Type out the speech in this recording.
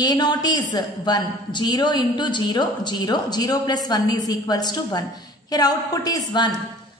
A0 is 1, 0 into 0, 0, 0 plus 1 is equals to 1. Here output is 1.